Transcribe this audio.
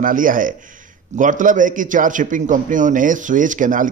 बना लिया है। गौरतलब है कि 4 शिपिंग कंपनियों ने स्वेज कैनाल।